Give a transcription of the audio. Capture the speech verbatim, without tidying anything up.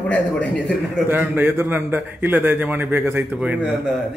ಎದುರು ಎದುರು ನಂಡ ಇಲ್ಲ ಯಜಮಾನಿ ಬೇಗ ಸೈತು ಪೋಯಿಂಡ.